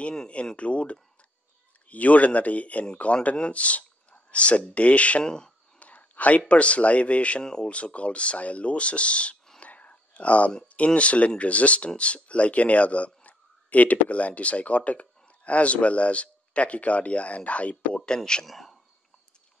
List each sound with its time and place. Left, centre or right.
0.6 s speech: left
5.2 s speech: centre
5.8 s whispering: left
6.5 s speech: left
9.6 s whispering: left
11.0 s speech: left
18.5 s speech: centre